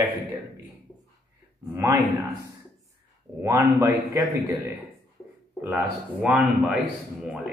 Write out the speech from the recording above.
Capital B minus 1 by capital A plus 1 by small.